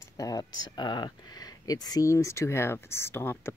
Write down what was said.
That it seems to have stopped the